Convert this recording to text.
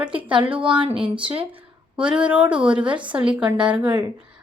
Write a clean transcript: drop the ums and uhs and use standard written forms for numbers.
புரட்டி தள்ளுவான் என்று ஒருவரோடு ஒருவர் சொல்லிக் கொண்டார்கள்.